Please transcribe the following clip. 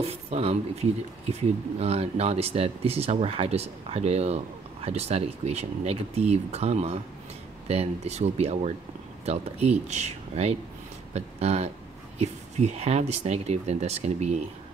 Of thumb, if you notice that this is our hydrostatic equation, negative gamma, then this will be our delta H, right? But if you have this negative, then that's going to be